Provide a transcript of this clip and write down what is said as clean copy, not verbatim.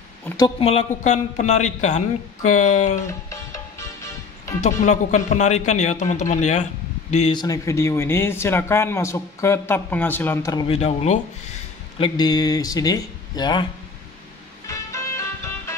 Untuk melakukan penarikan ya teman-teman ya, di Snack Video ini silakan masuk ke tab penghasilan terlebih dahulu. Klik di sini ya.